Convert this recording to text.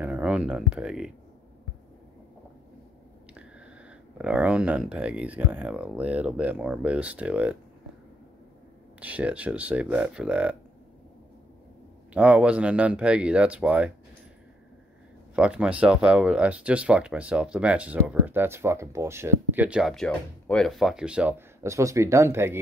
And our own Nun Peggy. But our own Nun Peggy's gonna have a little bit more boost to it. Shit, should have saved that for that. Oh, it wasn't a Nun Peggy, that's why. Fucked myself over. I just fucked myself. The match is over. That's fucking bullshit. Good job, Joe. Way to fuck yourself. That's supposed to be Nun Peggy.